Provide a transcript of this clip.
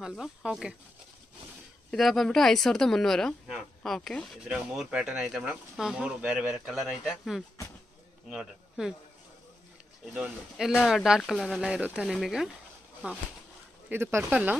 ಅಲ್ವಾ? ಓಕೆ, ಇದೆಲ್ಲ ಬಂದ್ಬಿಟ್ಟು 5300. ಓಕೆ. ಇದ್ರಾಗ ಮೂರು ಪ್ಯಾಟರ್ನ್ ಐತೆ ಮೇಡಮ್, ಮೂರು ಬೇರೆ ಬೇರೆ ಕಲರ್ ಐತೆ ನೋಡ್ರಿ. ಇದೊಂದು ಎಲ್ಲ ಡಾರ್ಕ್ ಕಲರ್ ಎಲ್ಲ ಇರುತ್ತೆ ನಿಮಗೆ. ಹಾಂ, ಇದು ಪರ್ಪಲ್ಲ.